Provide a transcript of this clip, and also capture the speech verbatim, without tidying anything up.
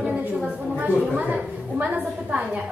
Я не чула звинувачень. У мене, у мене запитання.